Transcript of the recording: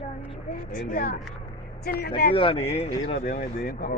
ఏంటి? చిన్న. దగ్గరికి రాని, ఏ రాదు, ఏమైంది? ఏం?